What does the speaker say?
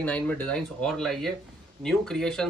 में डिजाइन और लाइए, न्यू क्रिएशन।